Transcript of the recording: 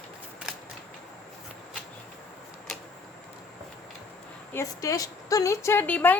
Yes, test তো নিচ্ছে divine.